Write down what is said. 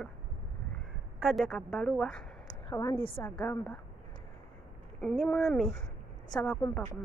Kadde ka bbaluwa awandiise agamba, ndi mwami nsaba kumpa ku.